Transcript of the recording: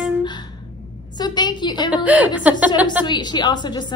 So thank you, Emily. This is so sweet. She also just